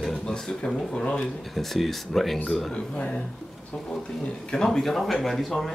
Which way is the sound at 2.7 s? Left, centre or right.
Centre.